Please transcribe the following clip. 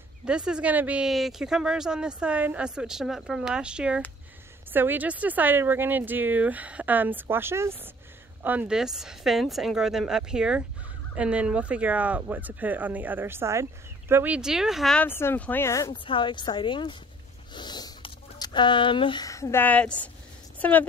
This is gonna be cucumbers on this side. I switched them up from last year. So we just decided we're gonna do squashes on this fence and grow them up here, and then we'll figure out what to put on the other side. But we do have some plants, how exciting, that some of